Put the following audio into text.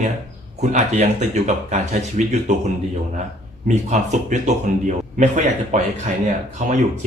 คุณอาจจะยังติดอยู่กับการใช้ชีวิตอยู่ตัวคนเดียวนะ มีความสุขด้วยตัวคนเดียว ไม่ค่อยอยากจะปล่อยให้ใครเนี่ยเข้ามาอยู่เคียง